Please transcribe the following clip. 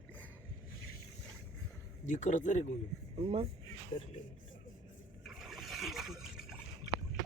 करत रे गोलू. मग.